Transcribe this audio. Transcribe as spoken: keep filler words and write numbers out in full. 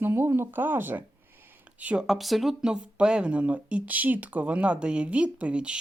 Красномовно каже, що абсолютно впевнено і чітко вона дає відповідь.